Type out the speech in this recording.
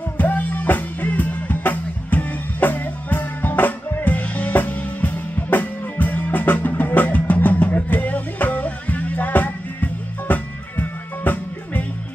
Now tell me, what did I do to make you?